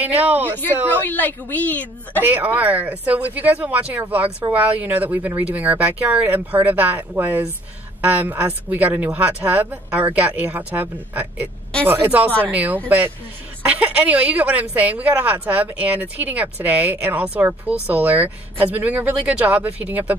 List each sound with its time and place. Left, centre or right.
0.0 s speech: right
1.0 s a woman's voice: left
2.2 s speech: right